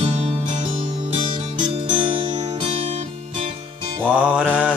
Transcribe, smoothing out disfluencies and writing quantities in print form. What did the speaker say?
Water.